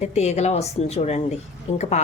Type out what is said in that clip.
తీగలా వస్తుంది చూడండి. ఇంకా.